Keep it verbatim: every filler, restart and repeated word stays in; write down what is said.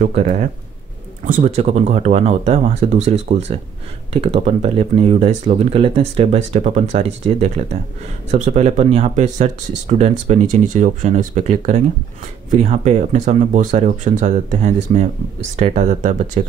Show कर रहा है, उस बच्चे को अपन को हटवाना होता है वहाँ से दूसरे स्कूल से। ठीक है, तो अपन पहले अपने यूडाइस लॉगिन कर लेते हैं, step by step अपन सारी चीज़ें देख लेते हैं। सबसे पहले अपन यहाँ पे सर्च स्टूडेंट्स पे नीचे नीचे जो ऑप्शन है उस पर क्लिक करेंगे। फिर यहाँ पे अपने सामने बहुत सारे ऑप्शंस आ जाते हैं, जिसमें स्टेट आ जाता है बच्चे का।